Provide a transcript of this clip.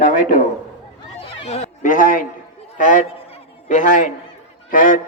Tomato. Behind, head, behind, head.